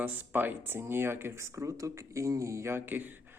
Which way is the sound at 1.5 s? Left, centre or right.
Right.